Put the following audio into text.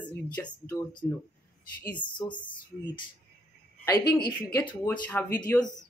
You just don't know. She is so sweet. I think if you get to watch her videos,